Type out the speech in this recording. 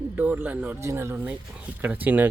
డోర్లు అన్నీ ఒరిజినల్ ఉన్నాయి. ఇక్కడ చిన్న.